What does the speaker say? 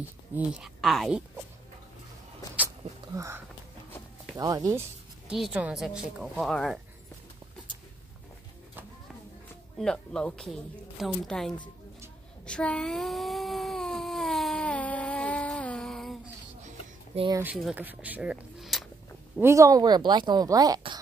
Yeah, aight. Y'all, these joints actually go hard. No, low key. Dumb things. Trash. Damn, she's looking for a shirt. We gonna wear black on black.